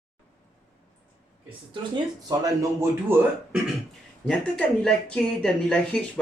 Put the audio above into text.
Okay, seterusnya soalan nombor 2. Nyatakan nilai K dan nilai H.